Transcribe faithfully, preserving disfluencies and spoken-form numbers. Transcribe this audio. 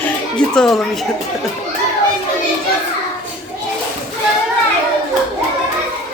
Git oğlum git.